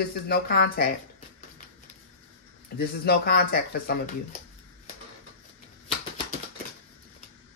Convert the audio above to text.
This is no contact. This is no contact for some of you.